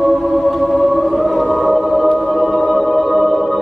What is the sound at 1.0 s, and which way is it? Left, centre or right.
Choir, centre.